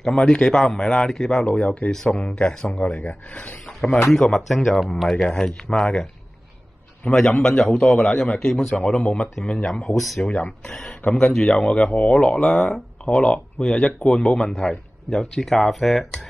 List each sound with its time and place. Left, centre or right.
0.0 s a man's voice: centre
3.0 s speech: left
4.5 s a man's voice: centre
7.1 s a man's voice: centre
9.9 s speech: centre
10.6 s a man's voice: centre
12.4 s a man's voice: centre
13.0 s a man's voice: centre